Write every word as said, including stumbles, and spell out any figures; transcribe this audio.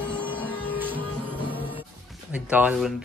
My daughter.